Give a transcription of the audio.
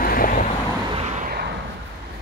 (no speech)